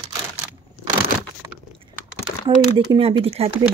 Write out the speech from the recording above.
और ये देखिए मैं अभी दिखाती हूँ।